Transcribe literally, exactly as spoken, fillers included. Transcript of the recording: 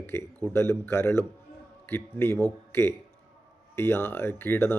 കുടലും കരളും കിഡ്നിയുമൊക്കെ ഈ കീടനാ.